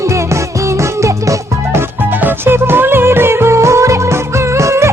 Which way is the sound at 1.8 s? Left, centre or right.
Right.